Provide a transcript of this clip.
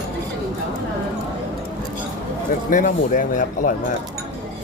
แนะนำหมูแดงเลยครับ อร่อยมาก